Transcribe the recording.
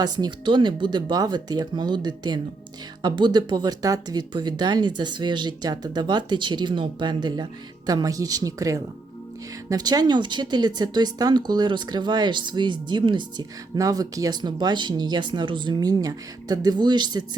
Вас ніхто не буде бавити, як малу дитину, а буде повертати відповідальність за своє життя та давати чарівного пенделя та магічні крила. Навчання у вчителі – це той стан, коли розкриваєш свої здібності, навики яснобачення, ясне розуміння та дивуєшся.